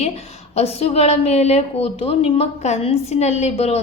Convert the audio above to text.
ಹಸುಗಳ ಮೇಲೆ ಕೂತು ನಿಮ್ಮ ಕನಸಿನಲ್ಲಿ ಬರುವ.